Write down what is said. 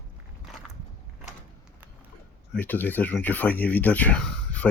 No i tutaj też będzie fajnie widać.